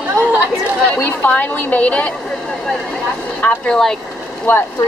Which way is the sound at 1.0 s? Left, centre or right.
Left.